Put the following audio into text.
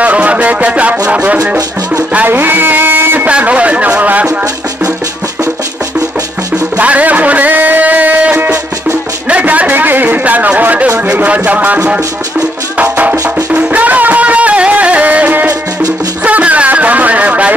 Yɔrɔ bɛ kɛ sa kɔnɔ dɔɔni ayi Sanɔgɔ ɲɔgɔn la. Kare mune ne jatigi Sanɔgɔ denw ye yɔrɔ caman na. Kare mune sɔgɔla kɔnɔ ye ba.